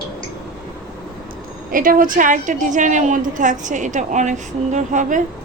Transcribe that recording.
এটা হচ্ছে আরেকটা ডিজাইনের মধ্যে থাকছে, এটা অনেক সুন্দর হবে।